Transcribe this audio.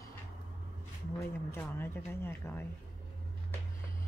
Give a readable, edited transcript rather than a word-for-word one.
Quay vòng tròn ra cho cả nhà coi.